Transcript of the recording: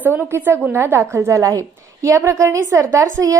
फसवणुकीचा गुन्हा दाखल झाला आहे. या प्रकरणी सरदार सय्यद.